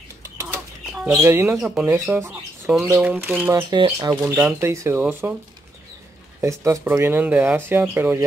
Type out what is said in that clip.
Las gallinas japonesas son de un plumaje abundante y sedoso. Estas provienen de Asia, pero ya